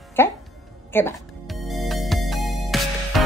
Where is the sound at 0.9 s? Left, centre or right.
Centre.